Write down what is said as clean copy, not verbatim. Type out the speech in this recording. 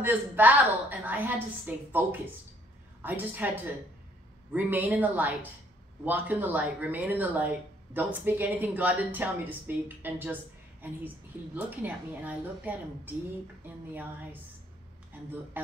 This battle, and I had to stay focused. I just had to remain in the light, walk in the light, remain in the light, don't speak anything God didn't tell me to speak, and he's looking at me, and I looked at him deep in the eyes, and the